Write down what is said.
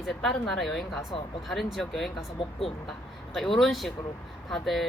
이제 다른 나라 여행 가서 뭐 다른 지역 여행 가서 먹고 온다. 약간 이런 식으로 다들.